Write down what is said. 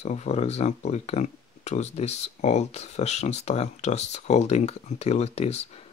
So for example, you can choose this old-fashioned style, just holding until it is